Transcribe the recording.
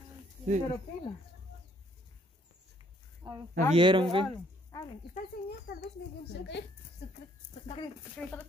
Sí. Pero pila. ¿Vieron, ve? Hablen. Está el señor, tal vez me.